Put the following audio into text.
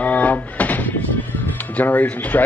Generated some